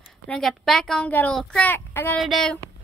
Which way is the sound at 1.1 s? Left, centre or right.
Left.